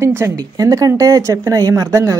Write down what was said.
ఎందుకంటే చెప్పినా ఏం అర్థం కాదు.